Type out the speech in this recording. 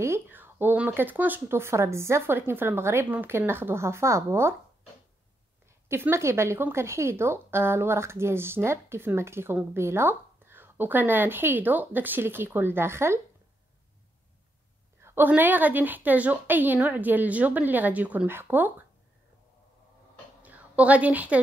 وما كتكونش متوفرة بزاف، ولكن في المغرب ممكن ناخذوها فابور. كيف ما كيبان لكم كنحيدوا الورق ديال الجناب كيف ما قلت لكم قبيلة، وكنحيدوا داكشي اللي كيكون لداخل. وهنايا غادي نحتاجوا اي نوع ديال الجبن اللي غادي يكون محكوك، وغادي نحتاج.